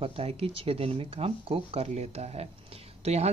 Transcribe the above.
पता है कि 6 दिन में काम को कर लेता है। तो यहाँ।